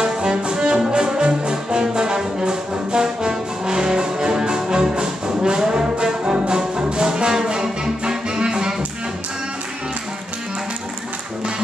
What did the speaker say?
(no speech)